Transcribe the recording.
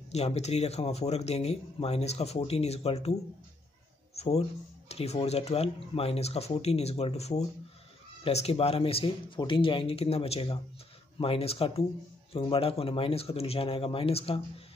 जहाँ पे 3 रखा वहाँ 4 रख देंगे, माइनस का 14 is equal to 4, 3 4 ज़ा 12, माइनस का 14 is equal to 4, plus के 12 में से 14 जाएंगे, कितना बचेगा, माइनस का 2, क्योंकि बड़ा कौन है माइनस का, तो निशान आएगा माइनस का।